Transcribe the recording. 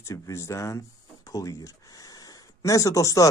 Bizdən pul yeyir. Nəysə dostlar.